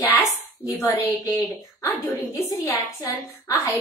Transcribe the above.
Gas liberated. During this reaction, a